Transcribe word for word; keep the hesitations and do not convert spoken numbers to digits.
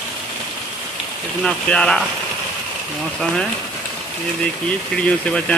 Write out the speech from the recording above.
कितना प्यारा मौसम है। ये देखिए चिड़ियों से बचा।